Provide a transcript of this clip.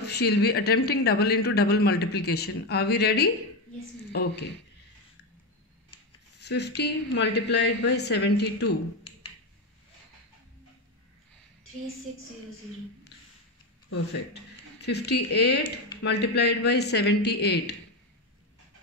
She'll be attempting double into double multiplication. Are we ready? Yes, ma'am. Okay. 50 multiplied by 72. 3600. Perfect. 58 multiplied by 78.